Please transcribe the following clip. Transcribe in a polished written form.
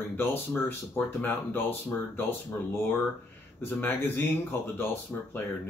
Dulcimer, support the Mountain Dulcimer, Dulcimer Lore. There's a magazine called the Dulcimer Player.